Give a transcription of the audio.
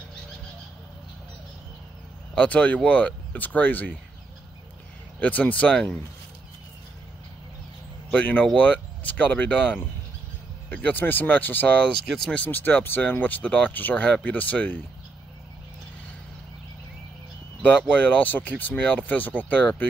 I'll tell you what, it's crazy. It's insane. But you know what? It's got to be done. It gets me some exercise, gets me some steps in, which the doctors are happy to see. That way it also keeps me out of physical therapy,